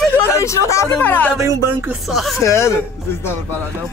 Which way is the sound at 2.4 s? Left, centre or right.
Left.